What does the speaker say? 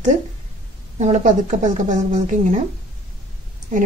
നമ്മൾ പതുക്കെ പതുക്കെ പതുക്കെ പതുക്കെ ഇങ്ങനെ. അതിന്.